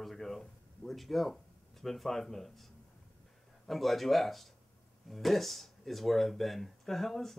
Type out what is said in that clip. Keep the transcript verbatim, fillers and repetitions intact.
Ago. Where'd you go? It's been five minutes. I'm glad you asked. This is where I've been. The hell is